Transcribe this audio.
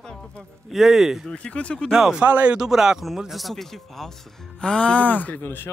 E aí? O que aconteceu com o drone? Não, fala aí do buraco, não muda de assunto. É o tapete falso. Ah. Você escreveu no chão?